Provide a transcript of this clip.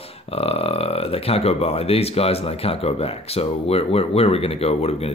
They can't go by these guys and they can't go back. So where are we going to go? What are we going to